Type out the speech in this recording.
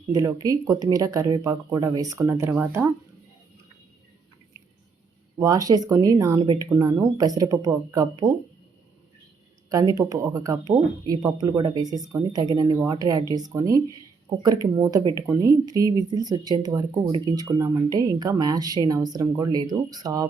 ఇందులోకి కొత్తిమీర, కరివేపాకు కూడా వేసుకున్న తర్వాత వాష్ చేసుకొని నానబెట్టుకున్నాను. పెసరపప్పు ఒక కప్పు, కందిపప్పు ఒక కప్పు. ఈ పప్పులు కూడా వేసేసుకొని తగినన్ని వాటర్ యాడ్ చేసుకొని కుక్కర్కి మూత పెట్టుకొని 3 విజిల్స్ వచ్చేంత వరకు ఉడికించుకున్నామంటే ఇంకా మ్యాష్ చేయని అవసరం కూడా లేదు.